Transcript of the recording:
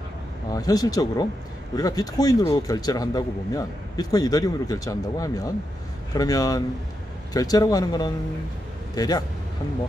현실적으로 우리가 비트코인으로 결제를 한다고 보면, 비트코인 이더리움으로 결제한다고 하면, 그러면 결제라고 하는 거는 대략 한 뭐